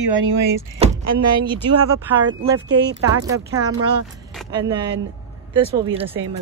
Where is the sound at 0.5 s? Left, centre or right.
Centre.